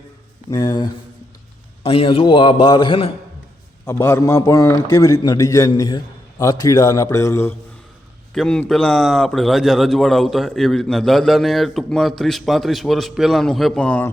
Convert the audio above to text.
ને અહીંયા જુઓ, આ બાર છે ને, આ બારમાં પણ કેવી રીતના ડિઝાઇનની છે, હાથીડા ને આપણે ઓલો કેમ પહેલાં આપણે રાજા રજવાડા આવતા એવી રીતના. દાદાને ટૂંકમાં 30-35 વર્ષ પહેલાંનું છે પણ.